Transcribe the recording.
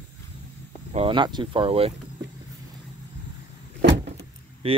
Not too far away.